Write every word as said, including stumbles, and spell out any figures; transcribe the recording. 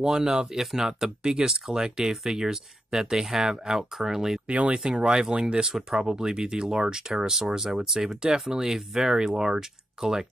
One of, if not the biggest CollectA figures that they have out currently. The only thing rivaling this would probably be the large pterosaurs, I would say, but definitely a very large CollectA.